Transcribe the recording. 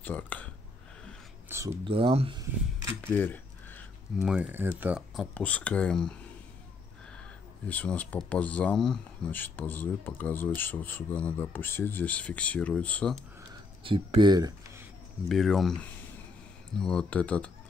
Так, сюда. Теперь мы это опускаем. Здесь у нас по пазам, значит, пазы показывают, что вот сюда надо опустить. Здесь фиксируется. Теперь берем вот этот.